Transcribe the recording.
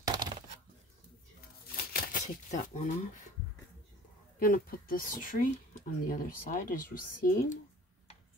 Take that one off. I'm gonna put this tree on the other side, as you've seen.